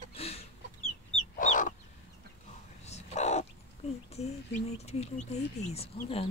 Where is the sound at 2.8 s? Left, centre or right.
Left.